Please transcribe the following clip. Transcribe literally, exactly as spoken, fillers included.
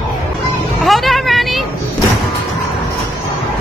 Hold on, Ronnie.